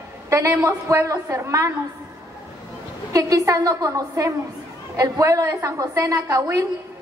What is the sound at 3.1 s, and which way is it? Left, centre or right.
A woman's voice, right.